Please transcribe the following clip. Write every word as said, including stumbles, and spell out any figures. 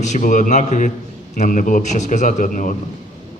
Всі були однакові, нам не було б що сказати одне одному.